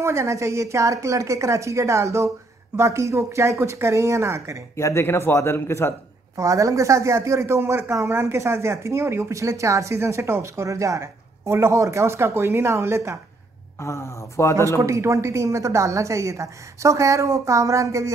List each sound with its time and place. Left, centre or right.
0.0 s a woman's voice: right
4.7 s a man's voice: left
6.3 s a woman's voice: right
9.3 s a woman's voice: right
13.7 s a man's voice: left
14.7 s a woman's voice: right